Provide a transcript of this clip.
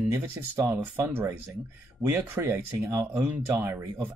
Innovative style of fundraising, we are creating our own diary of